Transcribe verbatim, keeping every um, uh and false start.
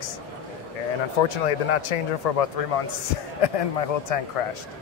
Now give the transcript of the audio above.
And unfortunately, I did not change them for about three months, and my whole tank crashed.